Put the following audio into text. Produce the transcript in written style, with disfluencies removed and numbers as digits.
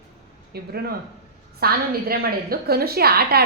ಇಬ್ರು. ಸಾನು ನಿದ್ರೆ ಮಾಡಿದ್ಲು, ಕನುಷಿ ಆಟ.